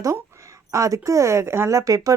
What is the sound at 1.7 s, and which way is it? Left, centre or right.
Speech, right.